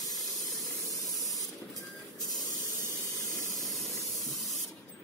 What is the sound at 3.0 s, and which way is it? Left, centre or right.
Steam, left.